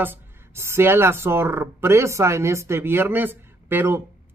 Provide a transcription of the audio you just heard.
Sea la sorpresa en este viernes, pero